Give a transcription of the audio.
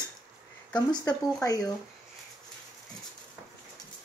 Kamusta po kayo?